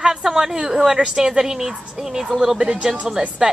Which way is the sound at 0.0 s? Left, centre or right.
Centre.